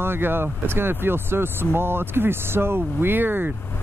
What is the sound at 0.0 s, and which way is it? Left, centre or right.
Speech, right.